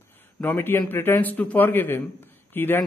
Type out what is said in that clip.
Domitian pretends to forgive him. He then